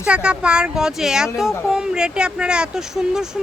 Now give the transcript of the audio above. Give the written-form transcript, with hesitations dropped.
টাকা পার গজে। এত কম রেটে আপনারা এত সুন্দর সুন্দর।